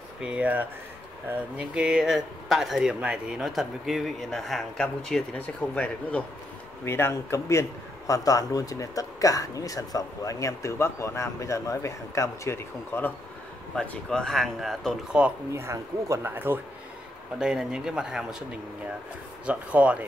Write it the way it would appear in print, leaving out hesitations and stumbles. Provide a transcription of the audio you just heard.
Vì những cái tại thời điểm này thì nói thật với quý vị là hàng Campuchia thì nó sẽ không về được nữa rồi, vì đang cấm biên hoàn toàn luôn, cho nên tất cả những cái sản phẩm của anh em từ Bắc vào Nam bây giờ nói về hàng Campuchia thì không có đâu, và chỉ có hàng tồn kho cũng như hàng cũ còn lại thôi. Và đây là những cái mặt hàng mà Xuân Đỉnh dọn kho để.